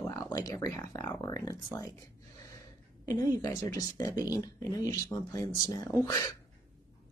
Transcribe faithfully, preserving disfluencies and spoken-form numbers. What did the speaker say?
Out like every half hour, and it's like, I know you guys are just fibbing. I know you just want to play in the snow.